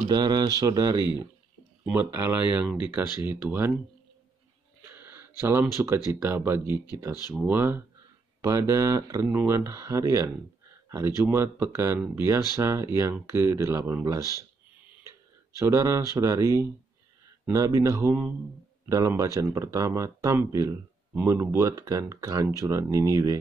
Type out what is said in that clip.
Saudara-saudari, umat Allah yang dikasihi Tuhan, salam sukacita bagi kita semua pada renungan harian hari Jumat pekan biasa yang ke-18. Saudara-saudari, Nabi Nahum dalam bacaan pertama tampil menubuatkan kehancuran Niniwe.